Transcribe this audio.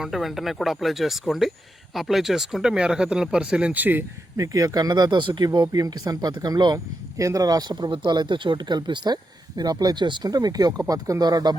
ఉంటే వెంటనే కూడా అప్లై చేసుకోండి. అప్లై చేసుకుంటే మీ అర్హతలను పరిశీలించి మీకు ఈ యొక్క అన్నదాత సుఖీభవ పిఎం కిసాన్ పథకంలో కేంద్ర రాష్ట్ర ప్రభుత్వాలు అయితే చోటు కల్పిస్తాయి. మీరు అప్లై చేసుకుంటే మీకు ఈ యొక్క పథకం ద్వారా డబ్బు.